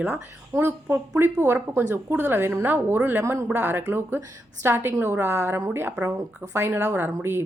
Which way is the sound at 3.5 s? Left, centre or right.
Right.